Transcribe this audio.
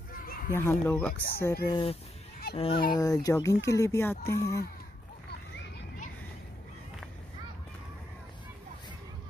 यहाँ लोग अक्सर जॉगिंग के लिए भी आते हैं।